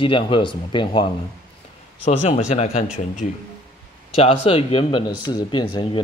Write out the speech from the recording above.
量会有什么变化呢？首先，我们先来看全距。假设原本的式子变成原